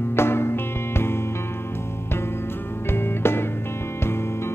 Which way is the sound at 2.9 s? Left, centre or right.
Left.